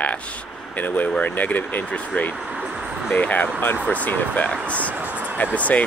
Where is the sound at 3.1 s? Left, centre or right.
Left.